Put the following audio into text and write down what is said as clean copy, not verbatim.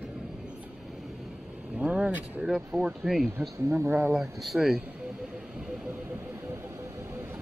Alrighty, straight up 14. That's the number I like to see.